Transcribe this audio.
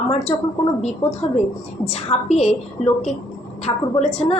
আমার যখন কোনো বিপদ হবে ঝাঁপিয়ে লোককে, ঠাকুর বলেছে না।